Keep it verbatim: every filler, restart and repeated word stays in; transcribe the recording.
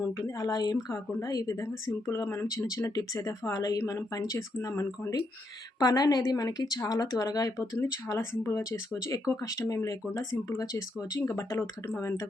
ఉంటుంది. అలా ఏం కాకుండా ఈ విధంగా సింపుల్గా మనం చిన్న చిన్న టిప్స్ అయితే ఫాలో అయ్యి మనం పని చేసుకున్నాం అనుకోండి, పని అనేది మనకి చాలా త్వరగా అయిపోతుంది. చాలా సింపుల్గా చేసుకోవచ్చు. ఎక్కువ కష్టం ఏం లేకుండా సింపుల్గా చేసుకోవచ్చు. ఇంకా బట్టలు ఉతకడం అవంతా.